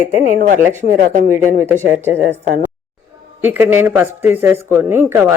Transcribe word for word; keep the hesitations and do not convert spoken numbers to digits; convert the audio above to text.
అయితే నేను వరలక్ష్మి వ్రతం వీడియోని మీతో షేర్ చేసేస్తాను. ఇక్కడ నేను పసుపు తీసేసుకొని ఇంకా.